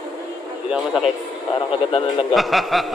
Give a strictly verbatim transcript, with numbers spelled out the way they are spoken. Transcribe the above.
Hindi lang masakit. Parang kagat lang ng langgam.